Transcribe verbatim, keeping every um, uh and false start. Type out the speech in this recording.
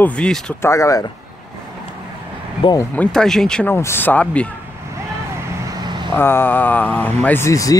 Visto, tá, galera? Bom, muita gente não sabe, ah, mas existe.